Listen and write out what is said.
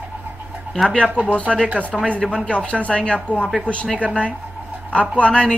यहाँ भी आपको बहुत सारे कस्टमाइज रिबन के ऑप्शंस आएंगे, आपको वहाँ पे कुछ नहीं करना है, आपको आना है।